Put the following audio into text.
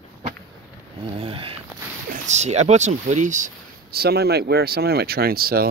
Let's see. I bought some hoodies. Some I might wear, some I might try and sell.